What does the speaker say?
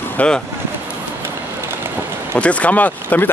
Ja. Und jetzt kann man damit